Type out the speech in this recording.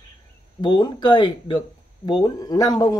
4 cây được 4 5 bông.